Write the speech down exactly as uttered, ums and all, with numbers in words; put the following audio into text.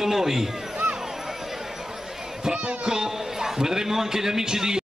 Loi. Fra poco vedremo anche gli amici di